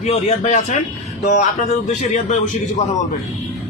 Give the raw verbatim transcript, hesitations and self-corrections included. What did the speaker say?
প্রিয় রিয়াদ ভাই আছেন। তো আপনাদের উদ্দেশ্যে রিয়াদ ভাই অবশ্যই কিছু কথা বলবেন।